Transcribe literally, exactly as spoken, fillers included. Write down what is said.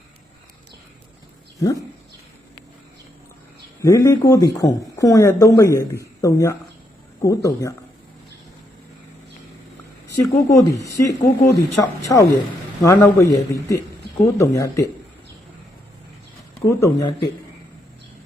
နော်လေးလေးကိုဒီခွန်ခွန်ရဲ့သုံးပိတ်ရဲ့ဒီသုည ကိုသုညရှစ်ကိုကိုဒီရှစ်ကိုကိုဒီခြောက် ခြောက်ရဲ့ငါးနောက်ပိတ်ရဲ့ဒီတစ် ကိုသုညတစ် ကိုသုညတစ်။